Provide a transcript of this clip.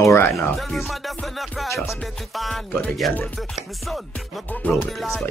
Right now, he's, trust me, got the gal all over the place. But